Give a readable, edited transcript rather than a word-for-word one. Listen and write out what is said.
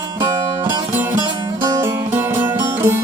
(no speech)